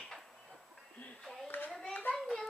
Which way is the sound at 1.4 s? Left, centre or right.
Left.